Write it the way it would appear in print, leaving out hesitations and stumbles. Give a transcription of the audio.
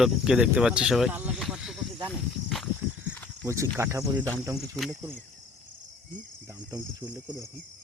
লোককে দেখতে পাচ্ছি সবাই। বলছি কাঠা প্রতি দাম টাম কিছু উল্লেখ করবো? দাম টাম কিছু উল্লেখ করবো এখন?